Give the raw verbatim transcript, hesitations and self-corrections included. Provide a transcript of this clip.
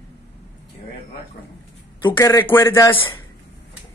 Qué berraco, ¿no? ¿Tú qué recuerdas?